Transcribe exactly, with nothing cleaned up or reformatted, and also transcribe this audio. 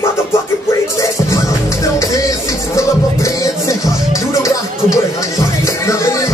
Motherfucking remix. Don't dance, pull up her pants and do the rock away. Now lean.